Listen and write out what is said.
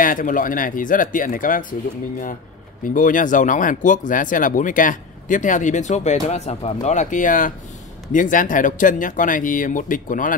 Cho một lọ như này thì rất là tiện để các bác sử dụng mình bôi nhá. Dầu nóng Hàn Quốc, giá sẽ là 40k. Tiếp theo thì bên shop về cho bác sản phẩm đó là cái miếng dán thải độc chân nhá. Con này thì một bịch của nó là.